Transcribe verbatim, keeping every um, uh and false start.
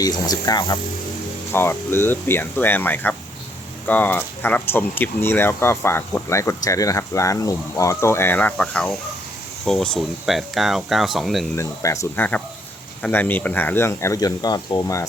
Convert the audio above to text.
ปี สองพันสิบเก้า ครับ ถอดหรือเปลี่ยนตู้แอร์ใหม่ครับ ก็ถ้ารับชมคลิปนี้แล้วก็ฝากกดไลค์กดแชร์ด้วยนะครับ ร้านหนุ่มออโต้แอร์ลาดปลาเค้าโทร ศูนย์ แปด เก้า เก้า สอง หนึ่ง หนึ่ง แปด ศูนย์ ห้า ครับ ท่านใดมีปัญหาเรื่องแอร์รถยนต์ก็โทรมา